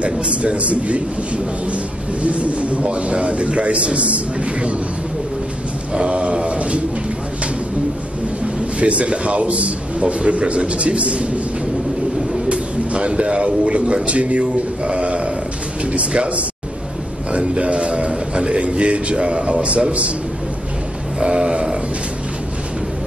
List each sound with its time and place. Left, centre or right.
0.0 s a man's voice: right
5.9 s mantra: right
8.7 s a man's voice: right
12.4 s a man's voice: right
21.2 s a sound: centre